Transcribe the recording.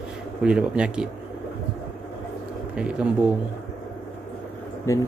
Boleh dapat penyakit. Penyakit kembung. Dan